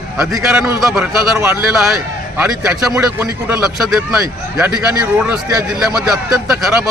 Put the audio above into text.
अधिकाऱ्यांवर सुद्धा भ्रष्टाचार वाढलेला आहे आणि त्याच्यामुळे कोणी कुठं लक्ष देत नाही. या ठिकाणी रोड रस्ते या जिल्ह्यामध्ये अत्यंत खराब.